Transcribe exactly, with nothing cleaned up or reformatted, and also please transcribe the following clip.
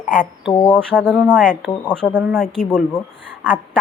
এত অসাধারণ হয়, এত অসাধারণ হয়, কি বলবো। আর।